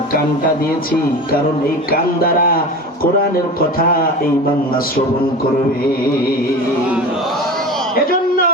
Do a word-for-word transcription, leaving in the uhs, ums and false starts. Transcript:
কানটা দিয়েছি, কারণ এই কান দ্বারা কোরআনের কথা এই বান্দা শ্রবণ করবে। এজন্য।